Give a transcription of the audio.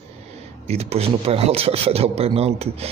E depois no penalti vai falhar o penalti.